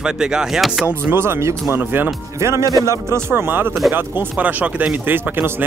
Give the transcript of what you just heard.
Vai pegar a reação dos meus amigos, mano, vendo a minha BMW transformada, tá ligado? Com os para-choque da M3, pra quem não se lembra.